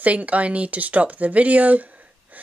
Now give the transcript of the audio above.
Think I need to stop the video.